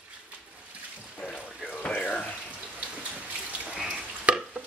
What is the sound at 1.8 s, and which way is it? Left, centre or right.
Water tap, left.